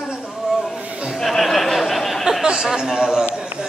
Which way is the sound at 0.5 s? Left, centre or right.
Centre.